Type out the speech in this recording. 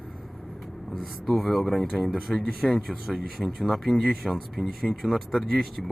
Ze 100 ograniczenie do 60, z 60 na 50, z 50 na 40.